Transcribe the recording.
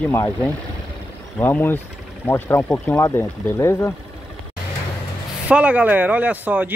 Demais, hein? Vamos mostrar um pouquinho lá dentro, beleza? Fala galera, olha só, de